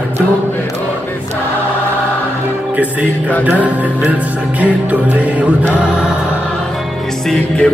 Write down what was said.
किसी का दर्द मिल सके तो ले उधार, किसी के।